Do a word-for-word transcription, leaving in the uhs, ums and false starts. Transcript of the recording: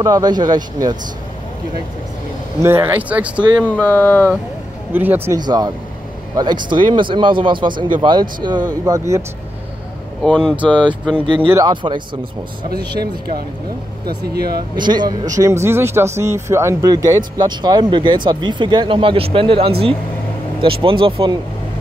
Oder welche Rechten jetzt? Die Rechtsextremen. Nee, rechtsextrem äh, würde ich jetzt nicht sagen. Weil extrem ist immer sowas, was in Gewalt äh, übergeht. Und äh, ich bin gegen jede Art von Extremismus. Aber Sie schämen sich gar nicht, ne? Dass Sie hier hinkommen. Schämen Sie sich, dass Sie für ein Bill Gates Blatt schreiben? Bill Gates hat wie viel Geld nochmal gespendet an Sie? Der Sponsor von